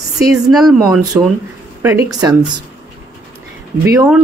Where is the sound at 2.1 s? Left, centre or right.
Centre.